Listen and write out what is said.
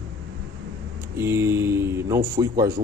E não fui com a